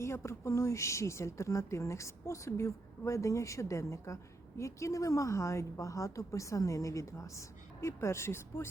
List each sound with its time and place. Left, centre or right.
0.0 s a woman's voice: left